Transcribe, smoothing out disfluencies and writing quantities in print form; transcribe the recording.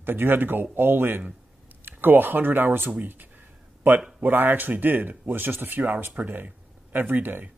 That you had to go all in, go 100 hours a week. But what I actually did was just a few hours per day, every day.